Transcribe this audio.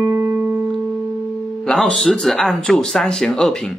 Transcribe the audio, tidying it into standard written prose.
然后食指按住三弦二品。